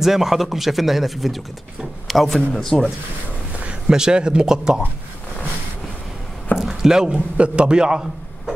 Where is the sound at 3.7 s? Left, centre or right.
Centre.